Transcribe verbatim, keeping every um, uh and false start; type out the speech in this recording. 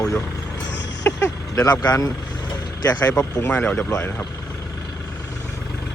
อยู่ ได้รับการ แก้ไขปรับปรุงมาแล้วเรียบร้อยนะครับ